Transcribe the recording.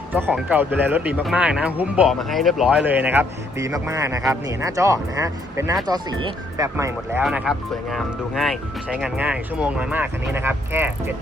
เจ้าของเก่าดูแลรถดีมากๆนะ หุ้มเบาะมาให้เรียบร้อยเลยนะครับ ดีมากๆนะครับนี่หน้าจอนะฮะเป็นหน้าจอสีแบบใหม่หมดแล้วนะครับ สวยงามดูง่ายใช้งานง่ายชั่วโมงน้อยมากคันนี้นะครับแค่